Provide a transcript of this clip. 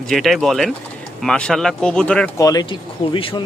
যেটাই বলেন, মাশাআল্লাহ কবুতরের কোয়ালিটি খুবই সুন্দর।